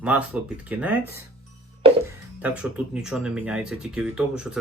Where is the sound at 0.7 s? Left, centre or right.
Centre.